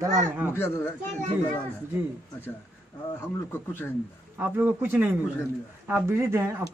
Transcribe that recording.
दलाल है, हाँ। मुखिया दलाल है। जी। अच्छा, हम लोग को कुछ नहीं मिला। आप लोगों को कुछ नहीं मिला? कुछ नहीं मिला। आप वृद्ध हैं, आप।